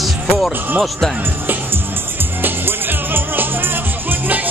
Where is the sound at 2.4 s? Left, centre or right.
Right.